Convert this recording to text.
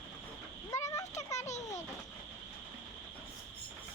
বড় কষ্ট করে।